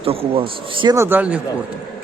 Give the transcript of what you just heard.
У вас все на дальних кортах.